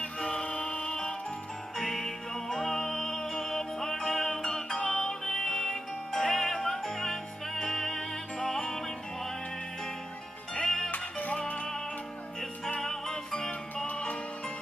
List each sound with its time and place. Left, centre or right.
0.0 s music: left
1.8 s music: centre
5.3 s music: centre
10.5 s music: centre
10.9 s music: left
12.8 s music: centre